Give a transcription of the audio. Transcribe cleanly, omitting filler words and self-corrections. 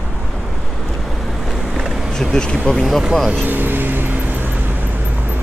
Trzy dyszki powinno wpaść.